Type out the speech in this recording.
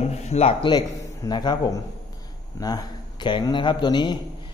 หลักเหล็กนะครับผม นะแข็งนะครับตัวนี้